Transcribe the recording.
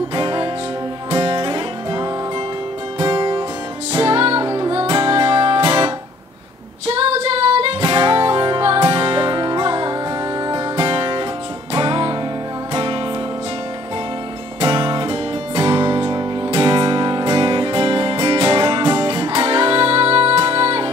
刻就要拥抱。伤了，就决定好保留啊，却忘了自己早就遍体鳞伤。爱。